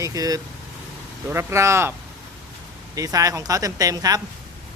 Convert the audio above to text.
นี่คือ ดูรอบๆ ดีไซน์ของเขาเต็มๆครับ